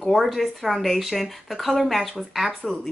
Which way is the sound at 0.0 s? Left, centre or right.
Centre.